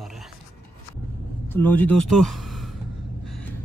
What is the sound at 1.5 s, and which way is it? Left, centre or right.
Speech, centre.